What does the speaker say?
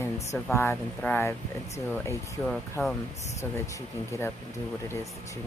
And survive and thrive until a cure comes so that you can get up and do what it is that you